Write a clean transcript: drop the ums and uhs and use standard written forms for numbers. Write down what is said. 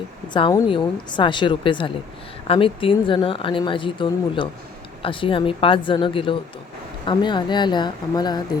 जाऊन येऊन 600 रुपये झाले. आम्ही तीन जणं आणि माझी दोन मुलं अशी आम्ही पाच जणं गेलो होतो. आम्ही आल्या आल्या आम्हाला.